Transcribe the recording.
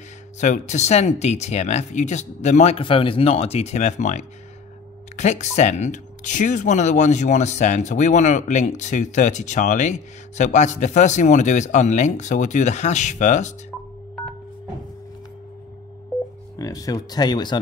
So to send DTMF, the microphone is not a DTMF mic. Click send, choose one of the ones you want to send. So we want to link to 30 Charlie. So actually the first thing we want to do is unlink. So we'll do the hash first. And it'll tell you it's